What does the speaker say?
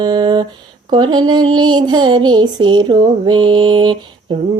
ಕೊರಲಲ್ಲಿ ಧರಿಸಿರುವೆ.